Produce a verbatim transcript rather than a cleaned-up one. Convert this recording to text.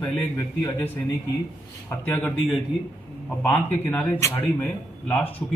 पहले एक व्यक्ति अजय सैनी की हत्या कर दी गई थी और बांध के किनारे झाड़ी में लाश छुपी।